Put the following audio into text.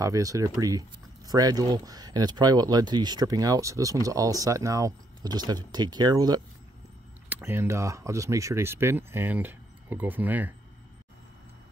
Obviously they're pretty fragile, and it's probably what led to these stripping out. So this one's all set now. I'll just have to take care with it, and I'll just make sure they spin, and we'll go from there.